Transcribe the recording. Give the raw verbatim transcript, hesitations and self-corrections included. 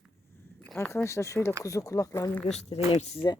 Arkadaşlar şöyle kuzu kulaklarını göstereyim size.